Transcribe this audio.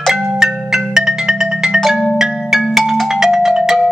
(no speech)